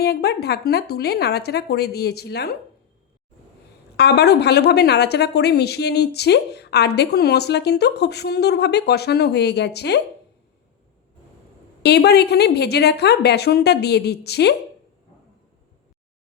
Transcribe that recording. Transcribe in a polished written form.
একবার ঢাকনা তুলে নাড়াচাড়া করে দিয়েছিলাম। আবারও ভালোভাবে নাড়াচাড়া করে মিশিয়ে নিচ্ছি। আর দেখুন, মশলা কিন্তু খুব সুন্দরভাবে কষানো হয়ে গেছে। এবার এখানে ভেজে রাখা বেসনটা দিয়ে দিচ্ছি।